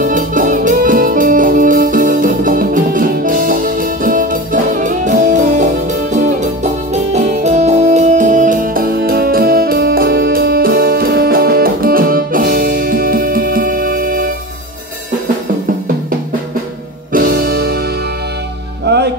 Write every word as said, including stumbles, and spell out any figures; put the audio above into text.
Ay.